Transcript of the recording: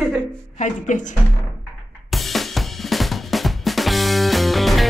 Hadi geç.